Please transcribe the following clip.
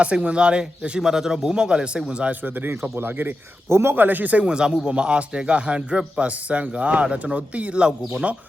စိတ်ဝင်စားတယ်လက်ရှိမှာတော့ကျွန်တော်ဘုံမောက်ကလည်းစိတ်ဝင်စားရဲဆိုတဲ့သတင်းတွေထွက်ပေါ်လာခဲ့တယ်။ဘုံမောက်ကလက်ရှိစိတ်ဝင်စားမှုပေါ်မှာ Arsenal က100%ကဒါကျွန်တော်သိလောက်ကိုပေါ့နော်။